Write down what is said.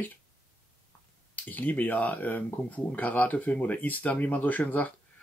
Ich liebe ja Kung Fu- und Karate-Filme oder Eastern, wie man so schön sagt.